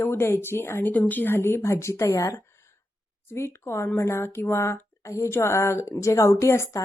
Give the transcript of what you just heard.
येऊ द्यायची आणि तुमची झाली भाजी तयार. स्वीट कॉर्न म्हणा किंवा हे जे गावठी असतात.